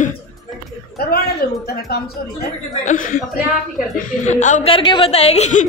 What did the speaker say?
करवाना जरूरत है काम, सॉरी। अपने आप ही कर देती है। अब करके बताएगी।